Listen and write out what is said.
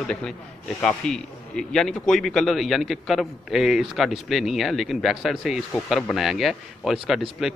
देख लें, काफ़ी यानी कि कोई भी कलर यानी कि कर्व इसका डिस्प्ले नहीं है, लेकिन बैक साइड से इसको कर्व बनाया गया है और इसका डिस्प्ले।